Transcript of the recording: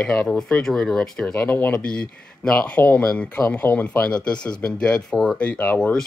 I have a refrigerator upstairs. I don't want to be not home and come home and find that this has been dead for 8 hours.